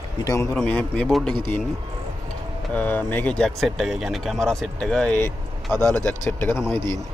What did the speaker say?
ඊට අමතරව මේ බෝඩ් එකේ තියෙන්නේ මේකේ ජැක් සෙට් එක, ඒ කියන්නේ කැමරා සෙට් එක, ඒ අදාළ ජැක් සෙට් එක තමයි තියෙන්නේ.